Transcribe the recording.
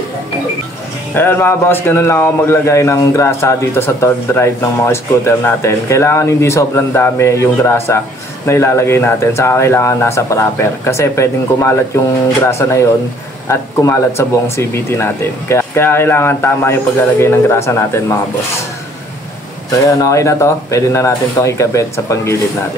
Ayan mga boss, ganun lang ako maglagay ng grasa dito sa torque drive ng mga scooter natin. Kailangan hindi sobrang dami yung grasa na ilalagay natin. Saka kailangan nasa proper. Kasi pwedeng kumalat yung grasa na yon at kumalat sa buong CVT natin. Kaya kailangan tama yung paglalagay ng grasa natin mga boss. So ayan, okay na to. Pwede na natin itong ikabit sa panggilid natin.